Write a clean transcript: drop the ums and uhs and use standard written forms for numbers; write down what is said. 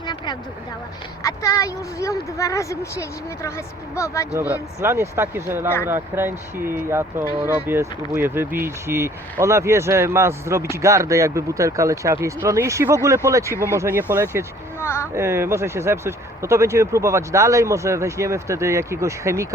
Naprawdę udała. A ta już ją dwa razy musieliśmy trochę spróbować, więc. Dobra, plan jest taki, że Laura kręci, ja to robię, spróbuję wybić i ona wie, że ma zrobić gardę, jakby butelka leciała w jej stronę. Jeśli w ogóle poleci, bo może nie polecieć, No. może się zepsuć, no to będziemy próbować dalej, może weźmiemy wtedy jakiegoś chemika.